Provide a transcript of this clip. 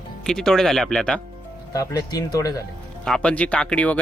किती तोडे झाले आपले आता? आता आपले 3 तोडे झाले. आपण जी काकडी वगैरे.